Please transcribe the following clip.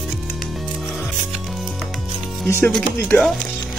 Bisa begini guys.